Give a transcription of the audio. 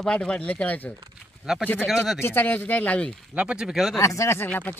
बाट बाट लय खेळायचं. लपाछपी खेळत होते का? चिचा यायचं त्याला लावी. लपाछपी खेळत होते. सगळं सगळं.